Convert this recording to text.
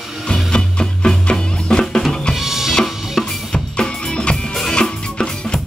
(no speech)